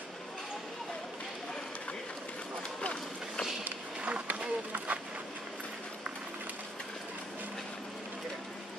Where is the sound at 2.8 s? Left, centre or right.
Left.